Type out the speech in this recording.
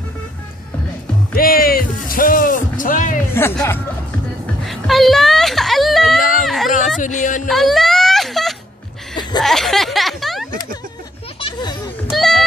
1, 2, 3. Ala! Ala! Ala, ang braso ni ano. Ala!